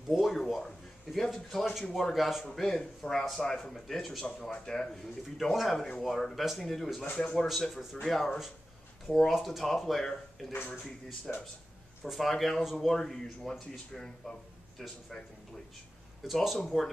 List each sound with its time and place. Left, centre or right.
0.1 s speech: centre
2.4 s speech: centre
7.1 s speech: left
7.7 s speech: centre
11.3 s speech: centre
12.0 s speech: centre
16.3 s speech: centre